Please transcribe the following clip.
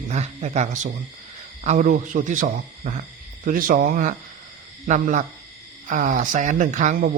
นะได้9กับ0เอามาดูสูตรที่2นะฮะสูตรที่2นะฮะ นำหลัก แสนหนึ่งครั้งมาบวก